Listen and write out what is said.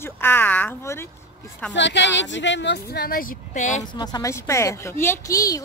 A árvore está Só que a gente vai mostrar mais de perto. Vamos mostrar mais de perto. E aqui,